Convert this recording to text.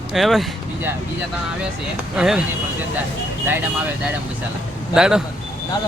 હે ભાઈ? બીજા ત્રણ આવે છે. હે? દાડમ આવે, દાડમ મસાલા. દાડો.